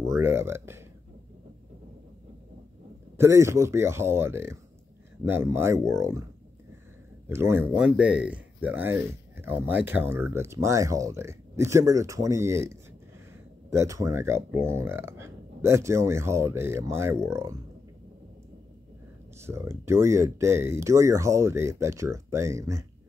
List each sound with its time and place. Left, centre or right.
0.0 s speech: centre
3.2 s speech: centre
7.2 s speech: centre
19.4 s speech: centre